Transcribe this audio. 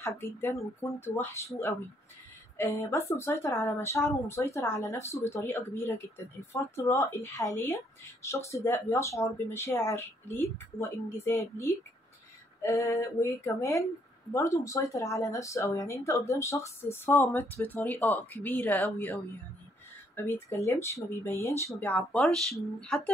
جدا وكنت وحشة قوي، بس مسيطر على مشاعره ومسيطر على نفسه بطريقة كبيرة جدا. الفترة الحالية الشخص ده بيشعر بمشاعر ليك وانجذاب ليك، وكمان برضو مسيطر على نفسه أوي. يعني انت قدام شخص صامت بطريقة كبيرة أوي أوي، يعني ما بيتكلمش، ما بيبينش، ما بيعبرش، حتى.